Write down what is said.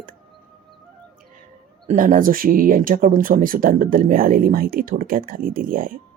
नाना जोशी यांच्याकडून स्वामीसुतांबद्दल मिळालेली माहिती थोडक्यात खाली दिली आहे.